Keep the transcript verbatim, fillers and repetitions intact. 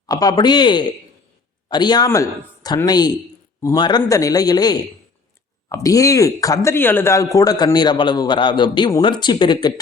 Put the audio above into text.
அப்ப அப்படியே அறியாமல் தன்னை மறந்த நிலையிலே அப்படியே கதறி அழுதால் கூட கண்ணீர் அவ்வளவு வராது. அப்படியே உணர்ச்சி பெருக்கற்று.